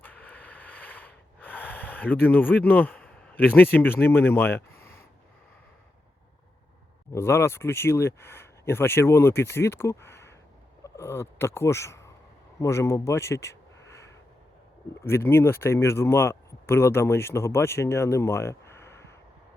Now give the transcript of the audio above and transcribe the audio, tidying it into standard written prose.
Людину видно, різниці між ними немає. Зараз включили інфрачервону підсвітку. Також можемо бачити, відмінностей між двома приладами нічного бачення немає.